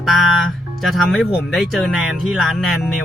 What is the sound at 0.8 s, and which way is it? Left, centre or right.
Speech, centre.